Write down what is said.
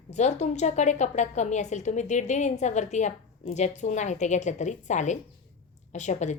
जर तुमच्याकडे कपडा कमी असेल, तुम्ही 1.5-1.5 इंचावरती ह्या ज्या चून आहे त्या घेतल्या तरी चालेल अशा पद्धतीने.